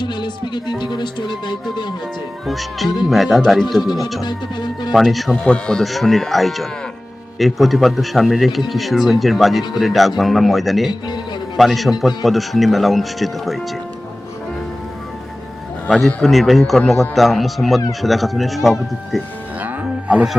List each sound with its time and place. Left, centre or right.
0.0 s speech: left
2.5 s speech: centre
4.3 s music: left
4.9 s speech: centre
5.5 s speech: centre
15.9 s speech: centre
19.6 s music: centre